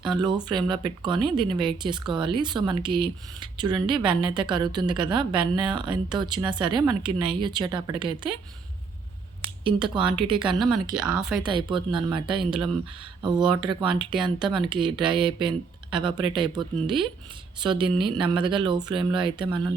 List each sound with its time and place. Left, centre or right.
0.0 s speech: centre
9.6 s speech: centre
10.9 s speech: centre
11.3 s speech: centre